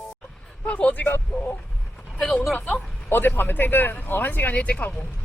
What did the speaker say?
다 거지 같고. 그래서 오늘 왔어? 어젯밤에 퇴근, 1시간 일찍 하고.